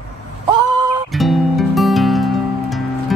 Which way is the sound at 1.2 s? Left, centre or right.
Centre.